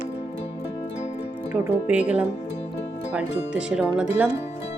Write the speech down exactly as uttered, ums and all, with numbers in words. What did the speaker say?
টোটো পেয়ে গেলাম, বাড়ির উদ্দেশ্যে রওনা দিলাম।